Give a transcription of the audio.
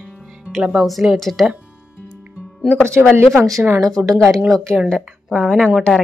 Club ഹൗസിൽ വെച്ചിട്ട്. ഇന്ന് കുറച്ച് വലിയ ഫംഗ്ഷനാണ്, ഫുഡും കാര്യങ്ങളൊക്കെ ഉണ്ട്. അപ്പോൾ അവൻ അങ്ങോട്ട്.